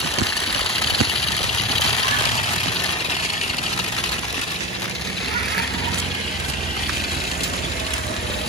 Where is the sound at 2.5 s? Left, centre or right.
Left.